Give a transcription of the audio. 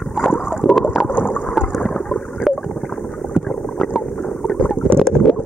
(no speech)